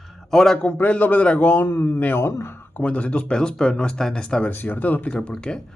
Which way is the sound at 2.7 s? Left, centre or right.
Left.